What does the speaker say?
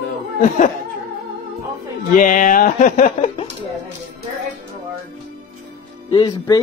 Yeah. Yeah, they're extra large. Is